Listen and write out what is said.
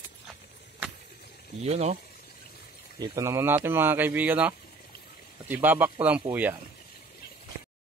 Yun oh. Kita naman natin mga kaibigan oh. At ibabak ko lang po yan.